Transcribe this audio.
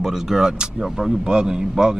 But this girl, like, yo, bro, you bugging, you bugging.